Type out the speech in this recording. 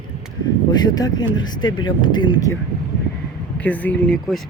Ось отак він росте біля будинків. Кизильник. Ось.